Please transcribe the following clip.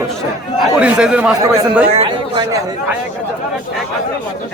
কঠিন সাইজের মাছটা পাইছেন ভাই।